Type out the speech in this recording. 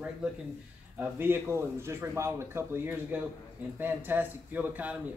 Great looking vehicle. It was just remodeled a couple of years ago and fantastic fuel economy.